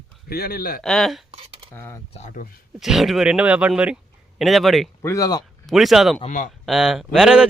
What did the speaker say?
பிரியாணி இல்ல. ஆ. சாப்பிட்டு. சாப்பிட்டு பாரு, என்ன சாப்பாடு பாரு. என்ன சாப்பாடு? புளி சாதம். புளி சாதம். ஆமா. ஆ, வேற ஏதாவது?